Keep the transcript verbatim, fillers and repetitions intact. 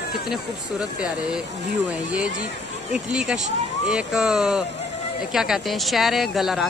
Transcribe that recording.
कितने खूबसूरत प्यारे व्यू हैं ये जी। इटली का एक क्या कहते हैं शहर है गलरा।